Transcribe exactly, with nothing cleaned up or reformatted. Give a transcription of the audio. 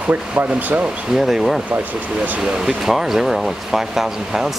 Quick by themselves. Yeah, they were. The five sixty S E O. Big cars. They were all like five thousand pounds.